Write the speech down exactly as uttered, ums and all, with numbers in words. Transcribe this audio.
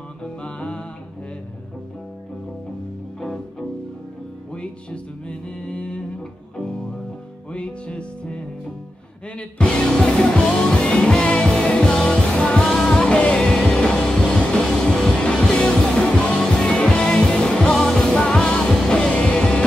On to my head. Wait just a minute more. Wait just ten. And it feels like I'm only hanging on to my head. And it feels like I'm only hanging on to my head.